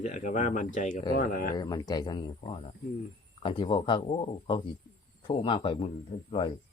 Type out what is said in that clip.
ก็ว่ามั่นใจกับพ่อละ เออมั่นใจเท่านี้พอละ อืม คันที่บอกข้าโอ้เขาสิโทรมาข่อยมุนร้อย